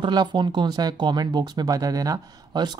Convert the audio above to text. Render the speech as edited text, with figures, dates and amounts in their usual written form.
Motorola phone कौन सा है कमेंट बॉक्स में बता देना। और।